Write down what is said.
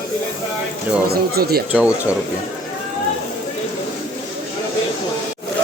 જો, 1400 થયા. 1400 રૂપિયા.